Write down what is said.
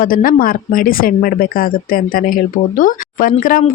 ಅದನ್ನು ಮಾರ್ಕ್ ಮಾಡಿ ಸೆಂಡ್ ಮಾಡಬೇಕಾಗುತ್ತೆ ಅಂತಲೇ ಹೇಳ್ಬೋದು. 1 ಗ್ರಾಮ್.